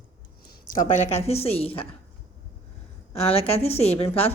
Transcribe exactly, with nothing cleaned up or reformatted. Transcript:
ต่อไปรายการที่สี่ค่ะ รายการที่สี่เป็นพระ